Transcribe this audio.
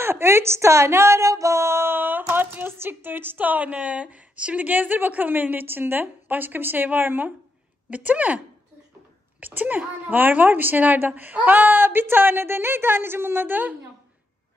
Üç tane araba. Hot Wheels çıktı üç tane. Şimdi gezdir bakalım elini içinde. Başka bir şey var mı? Bitti mi? Bitti mi? Var var bir şeyler daha. Ha, bir tane de neydi anneciğim bunun adı? Bilmiyorum.